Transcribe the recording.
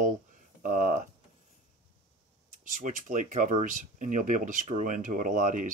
Switch plate covers, and you'll be able to screw into it a lot easier.